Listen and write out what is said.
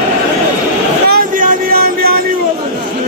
Andy, Andy, Andy, Andy.